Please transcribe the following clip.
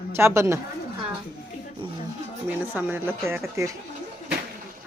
ಚಾ ಬನ್ನ. ಮೀನು ಸಾಮಾನೆಲ್ಲ ತೆಯಾಕತ್ತೀರಿ.